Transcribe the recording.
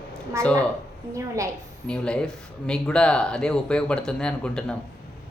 So new life. New life మీకు కూడా అదే ఉపయోగపడుతుంది అనుకుంటున్నాం.